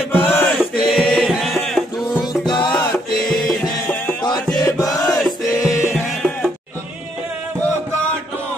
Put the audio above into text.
बजते हैं, दूध गाते हैं, बाजे बजते हैं। वो कांटों।